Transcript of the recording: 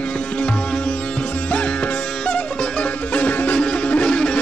(no speech)